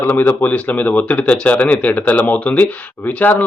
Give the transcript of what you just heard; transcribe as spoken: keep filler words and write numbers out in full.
మీద, పోలీసుల మీద ఒత్తిడి తెచ్చారని తేటతెల్లమవుతుంది. విచారణ.